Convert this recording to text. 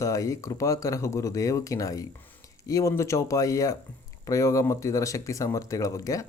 ಸಾಯಿ ಕೃಪಾಕರಹು ಗುರುದೇವ್ ಕಿ ನಾಯಿ. ಈ ಒಂದು ಚೌಪಾಯಿಯ ಪ್ರಯೋಗ ಮತ್ತು ಇದರ ಶಕ್ತಿ ಸಾಮರ್ಥ್ಯಗಳ ಬಗ್ಗೆ.